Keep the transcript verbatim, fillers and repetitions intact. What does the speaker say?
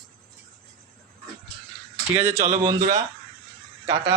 ঠিক আছে, চলো বন্ধুরা, টাটা।